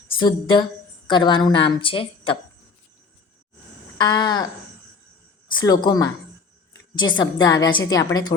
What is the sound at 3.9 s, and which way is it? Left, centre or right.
Speech, centre.